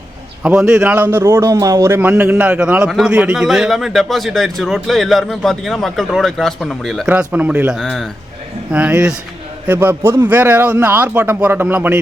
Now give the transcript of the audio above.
அப்போ வந்து இதனால் வந்து ரோடும் ஒரே மண்ணு கிண்ணா இருக்கிறதுனால புழுதி அடிக்குது. எல்லாமே டெபாசிட் ஆயிடுச்சு ரோட்ல. எல்லாருமே பார்த்தீங்கன்னா மக்கள் ரோடை கிராஸ் பண்ண முடியல. கிராஸ் பண்ண முடியல. இது இப்போ பொது வேறு யாராவது வந்து ஆர்ப்பாட்டம் போராட்டம்லாம் பண்ணி.